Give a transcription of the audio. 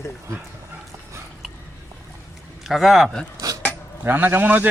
কাকা, রান্না কেমন হয়েছে?